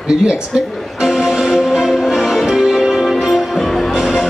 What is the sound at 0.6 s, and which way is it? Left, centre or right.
Music, centre.